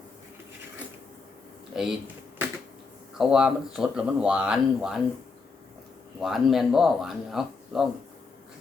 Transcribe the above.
ไอ้ เขาว่ามันสดแล้วมันหวานหวาน หวานแมนบ่หวานเอาลอง